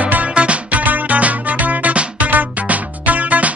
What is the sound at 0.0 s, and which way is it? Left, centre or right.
Music, right.